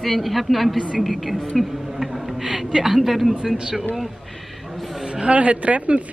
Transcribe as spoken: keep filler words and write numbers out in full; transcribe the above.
Sehen, ich habe nur ein bisschen gegessen. Die anderen sind schon oben. Solche Treppen.